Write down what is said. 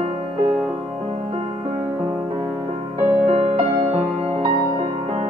(no speech)